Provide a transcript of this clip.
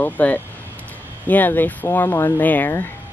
But yeah, they form on there.